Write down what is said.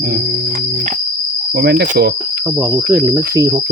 บ่แม่นจักตัว เขาบอกเมื่อคืนนี่มัน 46